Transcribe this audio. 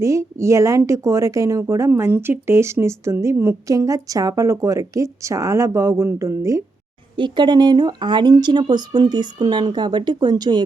ఎలాంటి కూరకైనా కూడా మంచి టేస్ట్ని ఇస్తుంది. ముఖ్యంగా చేపల కూరకి చాలా బాగుంటుంది. ఇక్కడ నేను ఆడించిన పసుపుని తీసుకున్నాను కాబట్టి కొంచెం.